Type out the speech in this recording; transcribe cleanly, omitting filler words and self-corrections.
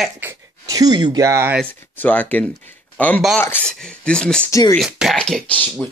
Back to you guys so I can unbox this mysterious package.